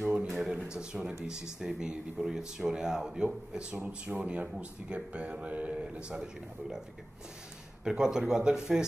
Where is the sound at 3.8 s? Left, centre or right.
Right.